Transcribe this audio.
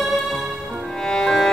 (no speech)